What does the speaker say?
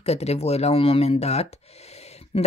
Către voi la un moment dat.